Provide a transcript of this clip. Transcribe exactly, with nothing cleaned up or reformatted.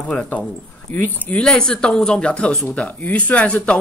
部分的动物。鱼鱼类是动物中比较特殊的，鱼虽然是动物。